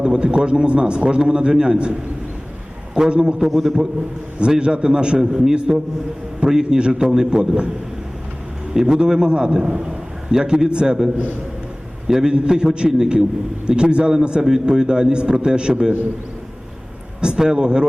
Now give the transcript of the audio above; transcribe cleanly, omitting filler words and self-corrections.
Нагадувати кожному з нас, кожному надвірнянцю, кожному, хто буде заїжджати в наше місто, про їхній жертовний подвиг. І буду вимагати, як і від себе, як і від тих очільників, які взяли на себе відповідальність про те, щоб стелу героїв.